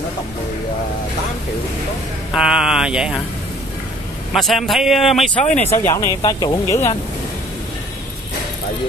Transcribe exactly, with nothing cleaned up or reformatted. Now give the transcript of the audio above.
Nó tầm mười tám triệu. À vậy hả? Mà sao em thấy mấy sới này sao dạo này ta chuộng dữ anh? Tại vì